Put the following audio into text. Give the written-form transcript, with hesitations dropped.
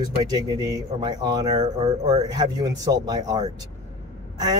My dignity or my honor or have you insult my art.